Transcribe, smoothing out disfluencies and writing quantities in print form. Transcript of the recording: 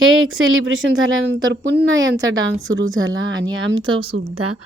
हे एक सेलिब्रेशन झाल्यानंतर पुन्हा यांचा डान्स सुरू झाला आणि आमचं सुद्धा.